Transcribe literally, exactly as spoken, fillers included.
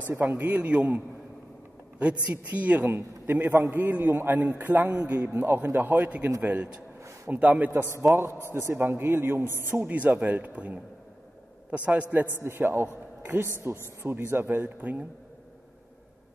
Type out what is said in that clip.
Evangelium rezitieren, dem Evangelium einen Klang geben, auch in der heutigen Welt, und damit das Wort des Evangeliums zu dieser Welt bringen. Das heißt letztlich ja auch Christus zu dieser Welt bringen.